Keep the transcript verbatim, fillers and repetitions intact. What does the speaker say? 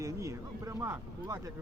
Ні, ну пряма, кулак як.